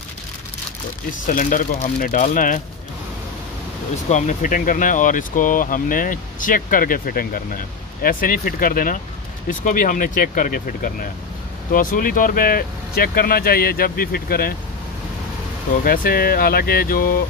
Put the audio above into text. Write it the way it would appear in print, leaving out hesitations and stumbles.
तो इस सिलेंडर को हमने डालना है, तो इसको हमने फिटिंग करना है और इसको हमने चेक करके फिटिंग करना है, ऐसे नहीं फिट कर देना, इसको भी हमने चेक करके फिट करना है। तो असूली तौर पे चेक करना चाहिए जब भी फिट करें। तो वैसे हालांकि जो